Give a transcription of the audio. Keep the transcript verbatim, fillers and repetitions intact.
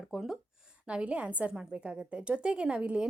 ಮಾಡಿಕೊಂಡು ನಾವಿಲ್ಲಿ ಆನ್ಸರ್ ಮಾಡಬೇಕಾಗತ್ತೆ. ಜೊತೆಗೆ ನಾವಿಲ್ಲಿ.